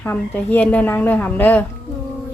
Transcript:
ทำจะเฮียนเด้อนางเด้อหำเด้อ โดย